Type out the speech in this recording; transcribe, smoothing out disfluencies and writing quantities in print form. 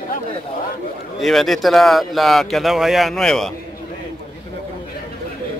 ¿Y vendiste la que andaba allá nueva?